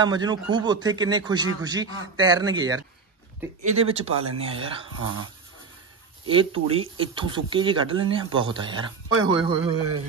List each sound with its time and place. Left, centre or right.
0.0 s speech: centre
4.1 s speech: right
4.4 s speech: centre
6.2 s speech: centre